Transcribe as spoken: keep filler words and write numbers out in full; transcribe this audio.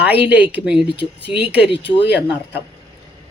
വായിലേക്ക് മേടിച്ചു, സ്വീകരിച്ചു എന്നർത്ഥം.